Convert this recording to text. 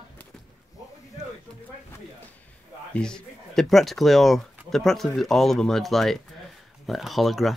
These, they're practically all of them are like holographic.